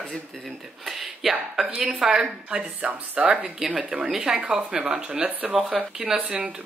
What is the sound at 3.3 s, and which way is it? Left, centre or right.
Speech, centre.